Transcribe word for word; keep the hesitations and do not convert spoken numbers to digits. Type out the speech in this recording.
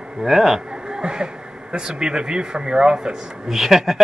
Yeah. This would be the view from your office. Yeah.